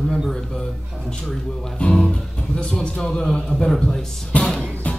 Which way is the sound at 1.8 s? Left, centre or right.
Left.